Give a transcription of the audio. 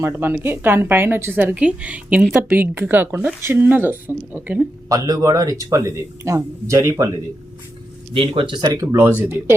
మనకి. కానీ పైన వచ్చేసరికి ఇంత బిగ్ కాకుండా చిన్నది వస్తుంది. ఓకేనా? పళ్ళు కూడా రిచ్ పళ్ళు ఇది, జరీ పళ్ళు ఇది. దీనికి వచ్చేసరికి బ్లౌజ్ ఇది.